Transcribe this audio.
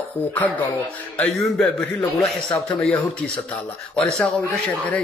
Uu ka galo ayuunbaa berri lagula xisaabtamayaa hortiisa taalla. Waar Isaaqow, iga sheergareey.